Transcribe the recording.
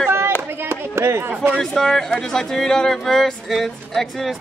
Hey, before we start, I'd just like to read out our verse. It's Exodus.